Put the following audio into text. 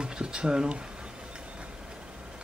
To turn off.